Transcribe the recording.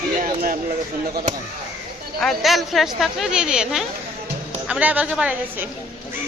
আর তেল ফ্রেশ থাকলে দিয়ে দিন। হ্যাঁ, আমি ড্রাইভারকে পাঠিয়ে দিচ্ছি।